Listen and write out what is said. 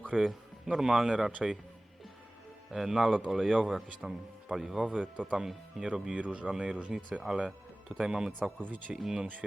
Mokry, normalny raczej nalot olejowy, jakiś tam paliwowy, to tam nie robi żadnej różnicy, ale tutaj mamy całkowicie inną